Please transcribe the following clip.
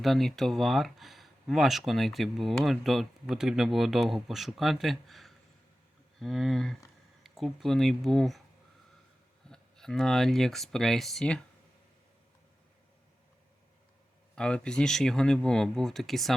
Даний товар важко знайти було, потрібно було довго пошукати. Куплений був на Аліекспресі, але пізніше його не було. Був такий самий.